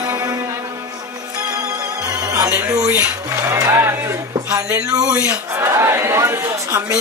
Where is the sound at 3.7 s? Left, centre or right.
Right.